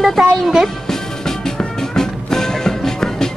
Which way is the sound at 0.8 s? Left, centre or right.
Centre.